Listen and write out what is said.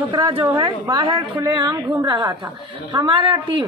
छोकरा जो है बाहर खुलेआम घूम रहा था। हमारा टीम।